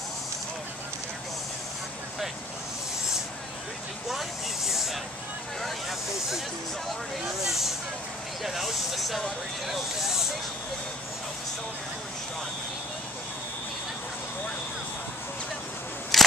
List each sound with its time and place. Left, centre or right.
4.1 s speech: centre
7.4 s speech: centre
16.1 s scissors: centre